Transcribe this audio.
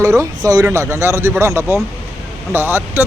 ഒരു സൗകര്യം ഉണ്ടാക്കാം. കാരണം ഇവിടെ ഉണ്ട് അപ്പം ഉണ്ടോ അറ്റ.